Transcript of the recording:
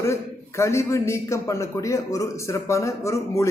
ஒரு கழிவு நீக்கம் பண்ணக்கூடிய ஒரு சிறப்பான ஒரு மூலிகை.